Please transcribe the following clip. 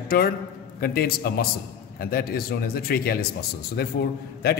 Turn contains a muscle, and that is known as the trachealis muscle. So therefore, that